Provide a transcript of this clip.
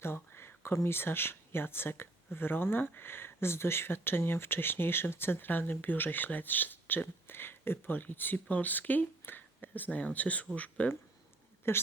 To komisarz Jacek Wrona z doświadczeniem wcześniejszym w Centralnym Biurze Śledczym Policji Polskiej, znający służby. Też.